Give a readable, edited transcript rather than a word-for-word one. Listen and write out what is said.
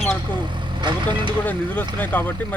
మనకు ప్రభుత్వం నుండి కూడా నిధులు వస్తున్నాయి కాబట్టి.